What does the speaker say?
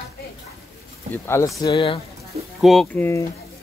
Gibt alles hier. Gurken.